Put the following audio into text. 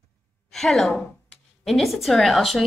Hello, in this tutorial I'll show you